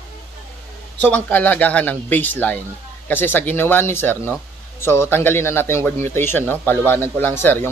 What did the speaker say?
So ang kahalagahan ng baseline, kasi sa ginawa ni sir, no? So tanggalin na natin yung word mutation, no? Paliwanag ko lang, sir, yung